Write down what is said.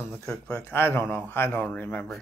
In the cookbook. I don't know. I don't remember.